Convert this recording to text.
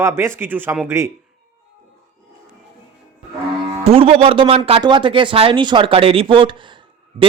বেশ কিছু সামগ্রী। পূর্ব বর্ধমান কাটোয়া থেকে সায়নী সরকারের রিপোর্ট।